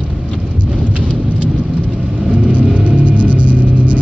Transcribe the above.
(no speech)